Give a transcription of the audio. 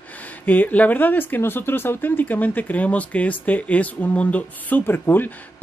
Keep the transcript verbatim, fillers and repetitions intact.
Eh, la verdad es que nosotros auténticamente creemos que este es un mundo súper cool.